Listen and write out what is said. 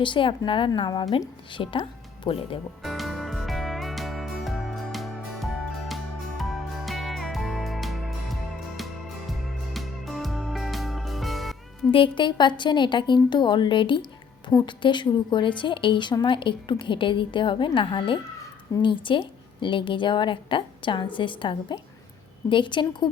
শেষে আপনারা নামাবেন সেটা বলে দেব। দেখতেই পাচ্ছেন এটা কিন্তু অলরেডি ফুটতে শুরু করেছে। এই সময় একটু ঘেঁটে দিতে হবে, নাহলে নিচে লেগে যাওয়ার একটা চান্সেস থাকবে। দেখছেন খুব।